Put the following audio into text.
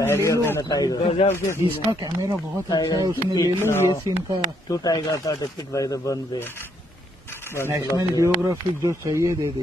Heavier than a tiger. इसका camera बहुत अच्छा है, उसने ले लो ये सीन का। Two tigers are depicted by the one way. National Geographic जो चाहिए दे दे।